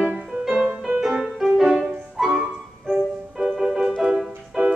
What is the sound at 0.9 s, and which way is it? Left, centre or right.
Music, centre.